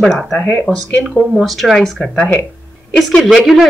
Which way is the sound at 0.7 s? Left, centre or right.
Right.